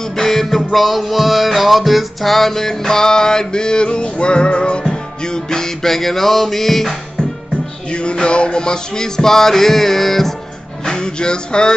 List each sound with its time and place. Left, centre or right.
0.1 s music: centre
7.9 s music: left; by 10.3 s centre
10.9 s music: left